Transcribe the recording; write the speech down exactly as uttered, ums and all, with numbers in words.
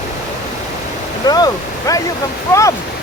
Hello, where you come from?